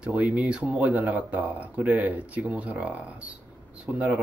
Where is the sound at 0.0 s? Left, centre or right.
Centre.